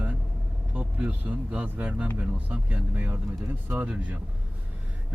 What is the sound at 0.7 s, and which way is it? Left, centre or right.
A man's voice, centre.